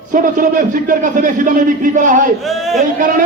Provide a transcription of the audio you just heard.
ছোট ছোট ব্যবসায়িকদের কাছে বেশি দামে বিক্রি করা হয়। এই কারণে।